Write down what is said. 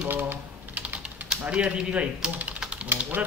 뭐 MariaDB가 있고 뭐.